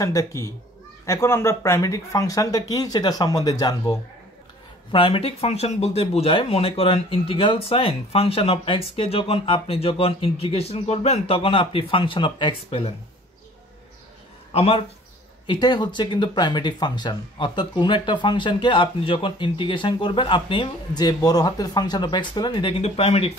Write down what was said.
কি? এখন আমরা প্রাইমেটিভ ফাংশনটা কি সেটা সম্বন্ধে জানবো। প্রাইমেটিভ ফাংশন বলতে বোঝায়, মনে করেন integral sign function of x কে যখন আপনি ইন্টিগ্রেশন করবেন তখন আপনি function of x পেলেন। আমার এটাই হচ্ছে কিন্তু প্রাইমেটিভ ফাংশন। অর্থাৎ কোনো একটা ফাংশনকে আপনি যখন ইন্টিগ্রেশন করবেন, আপনি যে বড় হাতের function of x পেলেন, এটা কিন্তু প্রাইমেটিভ।